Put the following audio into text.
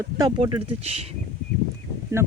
கொத்தா போட்டு எடுத்துச்சு. இன்னும்.